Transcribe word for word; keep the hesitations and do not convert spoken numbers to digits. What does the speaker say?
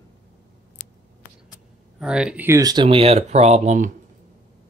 All right, Houston, we had a problem.